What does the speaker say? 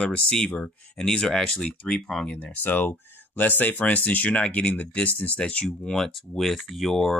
Receiver, and these are actually 3-prong in there. So let's say, for instance, you're not getting the distance that you want with your